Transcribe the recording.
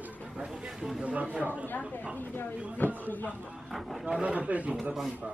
来，你的发票。你要给161一起用的吗？那个背景我再帮你发。